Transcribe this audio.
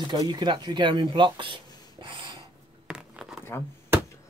Ago, you could actually get them in blocks. Can.